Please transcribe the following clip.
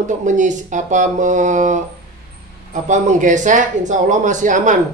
Untuk menggesek, insya Allah masih aman.